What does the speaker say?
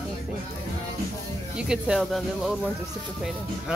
You could tell them old ones are super faded.